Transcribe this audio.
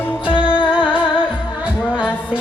ตา ว่าเส